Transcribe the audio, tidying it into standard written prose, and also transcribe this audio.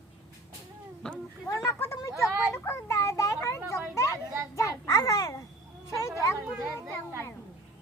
মোর মাকে তো মুই চোখ বন্ধ করে দেয়, খালি চোখ দেয়, যায়, পাস হয়ে গেল। সেই একটু।